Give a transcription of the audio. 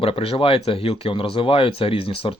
Приживається, гілки он розвиваються, різні сорти.